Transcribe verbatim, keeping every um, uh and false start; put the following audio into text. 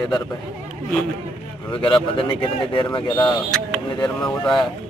इधर पे। वो गिरा, पता नहीं कितनी देर में गिरा, कितनी देर में उठाया।